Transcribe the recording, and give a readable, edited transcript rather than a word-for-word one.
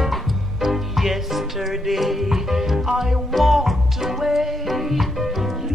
Yesterday I walked away.